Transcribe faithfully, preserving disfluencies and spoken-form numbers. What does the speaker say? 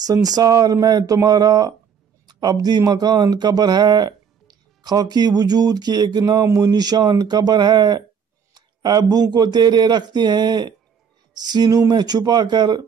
संसार में तुम्हारा अब्दी मकान कब्र है, खाकी वजूद की एक नाम निशान कब्र है। ऐबों को तेरे रखते हैं सीनों में छुपा कर।